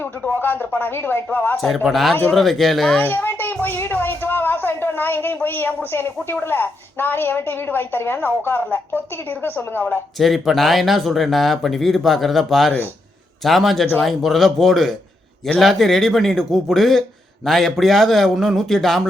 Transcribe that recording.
விட்டுட்டு உக்காந்துருப்பான். நான் வீடு வாங்கிட்டு வா வாசம். சரி, இப்போ நான் சொல்கிறத கேளு. நான் எவன்ட்டையும் போய் வீடு வாங்கிட்டு வா வாசம் வாங்கிட்டு வா, நான் எங்கேயும் போய் என் புருஷன் என்னை கூட்டி விடல. நானும் எவன்ட்டையும் வீடு வாங்கி தருவேன்னு நான் உட்காரல. பொத்திக்கிட்டு இருக்க சொல்லுங்க அவளை. சரி, இப்போ நான் என்ன சொல்கிறேன்னா, இப்போ நீ வீடு பார்க்குறத பாரு, சாமான் சட்டு வாங்கி போடுறத போடு, எல்லாத்தையும் ரெடி பண்ணிட்டு கூப்பிடு. நான் எப்படியாவது இன்னும் 108 ஆம்புலன்ஸ்.